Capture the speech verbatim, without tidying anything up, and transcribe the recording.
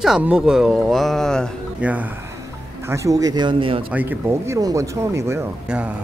안 먹어요. 와, 야, 다시 오게 되었네요. 아, 이렇게 먹이러 온 건 처음이고요. 야.